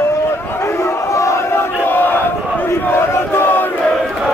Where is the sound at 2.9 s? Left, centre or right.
Left.